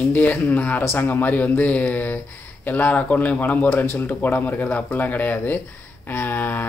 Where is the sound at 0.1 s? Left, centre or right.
Left.